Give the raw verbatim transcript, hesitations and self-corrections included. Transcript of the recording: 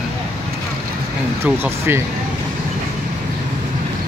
True Coffee.